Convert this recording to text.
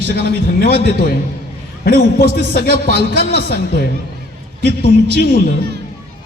शिक्षकांना मी धन्यवाद देतोय आणि उपस्थित सगळ्या पालकांना सांगतोय की तुमची मुलं.